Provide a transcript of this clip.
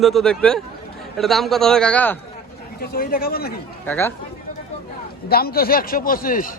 তো দেখতে। এটা দাম কত হবে কাকা? কাকা দাম তো 125।